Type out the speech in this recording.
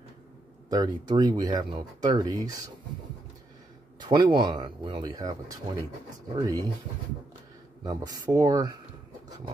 33, we have no 30s. 21, we only have a 23. Number 4, come